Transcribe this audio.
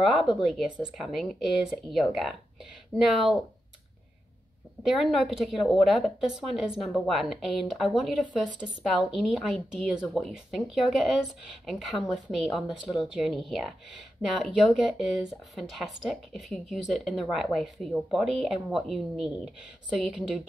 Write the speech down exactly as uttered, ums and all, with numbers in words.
Probably guess is coming is yoga. Now, they're in no particular order, but this one is number one. And I want you to first dispel any ideas of what you think yoga is and come with me on this little journey here. Now, yoga is fantastic if you use it in the right way for your body and what you need. So you can do